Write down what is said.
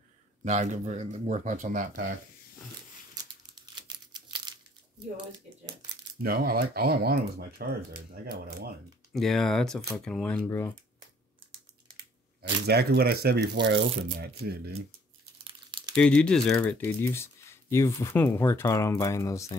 Not worth much on that pack. You always get Jet. No, I like all I wanted was my Charizard. I got what I wanted. Yeah, that's a fucking win, bro. Exactly what I said before I opened that too, dude. Dude, you deserve it, dude. You've worked hard on buying those things.